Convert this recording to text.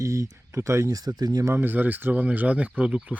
I tutaj niestety nie mamy zarejestrowanych żadnych produktów.